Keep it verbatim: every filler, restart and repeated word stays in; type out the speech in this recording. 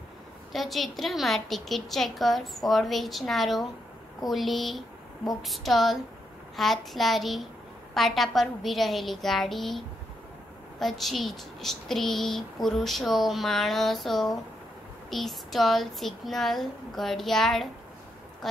તો ચિત્રમાં ticket checker, ફળ વેચનારો, કુલી, બુક સ્ટોલ, હાથલારી, પાટા પર ઊભી રહેલી ગાડી, પછી સ્ત્રી, પુરુષો, માણસો, tea stall, signal, ઘડિયાળ.